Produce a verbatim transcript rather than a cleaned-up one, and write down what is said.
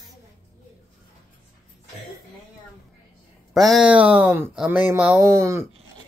Bam! I made my own.